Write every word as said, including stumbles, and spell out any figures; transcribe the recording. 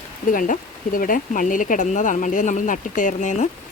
ഇത് കണ്ടോ, ഇതിവിടെ മണ്ണിൽ കിടന്നതാണ്. മണ്ണിൽ നമ്മൾ നട്ടിട്ടേർന്നേന്ന്.